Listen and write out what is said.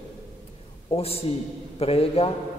O si prega.